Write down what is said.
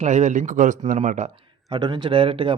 Highway link కలుస్తుంది అనమాట. అటు నుంచి డైరెక్ట్గా.